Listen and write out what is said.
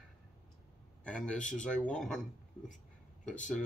And this is a woman that said